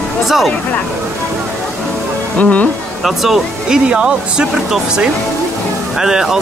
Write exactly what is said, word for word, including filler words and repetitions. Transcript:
Zo. Mhm. Dat zou ideaal, super tof zijn. En uh, als